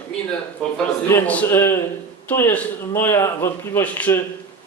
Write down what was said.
Gminy. Po prostu. Więc tu jest moja wątpliwość, czy